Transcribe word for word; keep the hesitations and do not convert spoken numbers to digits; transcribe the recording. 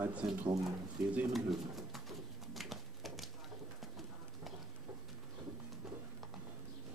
Zentrum Frese-Immenhöfe.